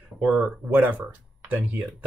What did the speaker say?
or whatever than he is.